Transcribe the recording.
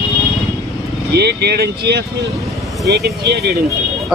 ये 1.5 इंची है, फिर 1 इंची या 1.5 इंची।